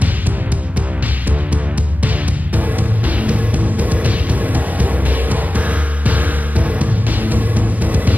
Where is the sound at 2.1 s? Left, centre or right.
Right.